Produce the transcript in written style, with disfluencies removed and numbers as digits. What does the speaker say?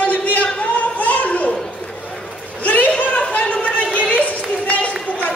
Ολυμπιακό Βόλου. Γρήγορα θέλουμε να γυρίσει στη θέση που